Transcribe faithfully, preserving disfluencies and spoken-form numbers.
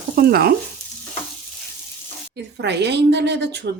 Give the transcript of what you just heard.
కలుపుకుందాం. ఇది ఫ్రై అయిందా లేదా చూద్దాం.